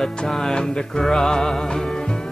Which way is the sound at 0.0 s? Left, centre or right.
Centre.